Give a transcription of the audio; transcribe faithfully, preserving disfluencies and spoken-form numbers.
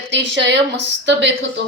अतिशय मस्त बेत होतो.